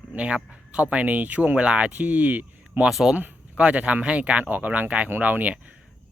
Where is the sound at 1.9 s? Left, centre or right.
Right.